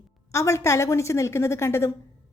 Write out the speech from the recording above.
അവൾ തലകുനിച്ച് നിൽക്കുന്നത് കണ്ടതും.